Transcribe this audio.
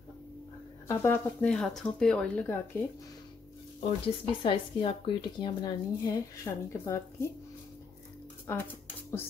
अब आप अपने हाथों पे ऑयल लगा के और जिस भी साइज़ की आपको ये टिक्कियाँ बनानी है शामी कबाब की, आप उस